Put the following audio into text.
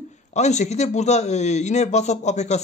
Aynı şekilde burada yine WhatsApp APK'sı.